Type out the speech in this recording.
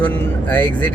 Exit.